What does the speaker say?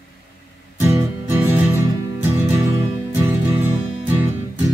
(no speech)